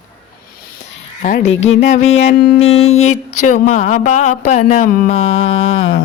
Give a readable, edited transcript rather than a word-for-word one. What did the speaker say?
అడిగినవి అన్నీ ఇచ్చు మా బాపనమ్మ.